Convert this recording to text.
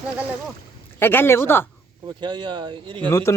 গাইলে বুতো। নতুন।